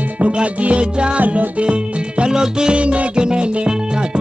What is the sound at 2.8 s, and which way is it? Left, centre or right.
Music, right.